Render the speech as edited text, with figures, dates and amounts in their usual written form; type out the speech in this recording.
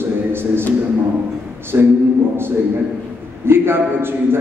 圣斯德望、圣国城嘅，依家佢住在。